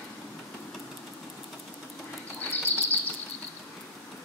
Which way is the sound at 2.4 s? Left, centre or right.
Left.